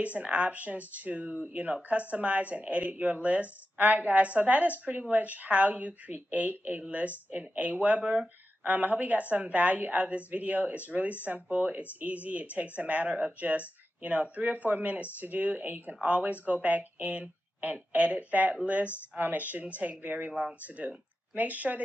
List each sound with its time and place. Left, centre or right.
0.0 s speech: right
8.0 s speech: centre
8.6 s speech: right